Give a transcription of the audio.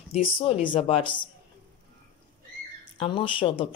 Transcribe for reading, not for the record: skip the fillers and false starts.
The sole is about, I'm not sure the